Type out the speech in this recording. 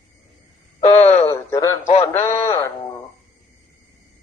เออ เจริญพรเด้อ